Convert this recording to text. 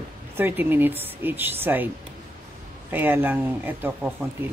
30 minutes each side. Kaya lang, ito ko konti.